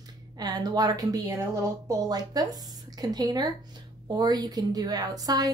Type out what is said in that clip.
And the water can be in a little bowl like this container, or you can do it outside.